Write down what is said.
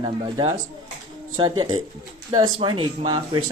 Number 10. Swadhyay 10.1માં question.